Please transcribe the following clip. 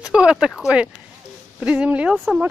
Что такое? Приземлился?